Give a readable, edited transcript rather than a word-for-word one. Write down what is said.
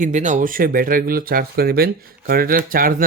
কিনবেন অবশ্যই ব্যাটারিগুলো চার্জ করে নেবেন, কারণ এটা চার্জ না।